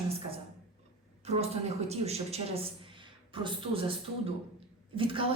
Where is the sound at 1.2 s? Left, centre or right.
Right.